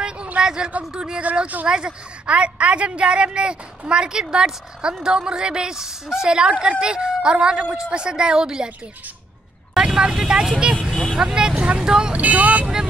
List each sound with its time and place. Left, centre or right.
0.4 s a woman's voice: centre
9.8 s speech: centre
10.8 s speech: centre
11.2 s a woman's voice: centre
12.2 s speech: right